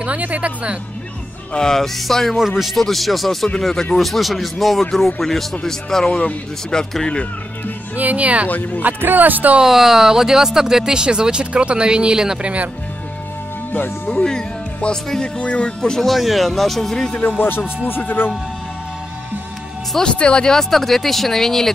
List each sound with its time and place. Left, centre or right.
0.0 s speech: right
1.5 s speech: centre
7.9 s speech: right
8.5 s speech: left
8.8 s speech: right
9.6 s speech: centre; by 12.6 s right
13.7 s speech: left
14.0 s speech: centre
15.3 s speech: left
16.0 s speech: centre
17.4 s speech: left
20.0 s speech: centre
20.7 s speech: centre